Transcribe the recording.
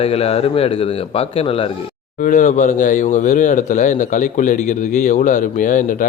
களைகளை அருமையாக எடுக்குதுங்க. பார்க்க நல்லா இருக்கு. வீடியோவில் பாருங்கள், இவங்க வெறும் இடத்துல இந்த களைக்கொல்லி அடிக்கிறதுக்கு எவ்வளோ அருமையாக இந்த.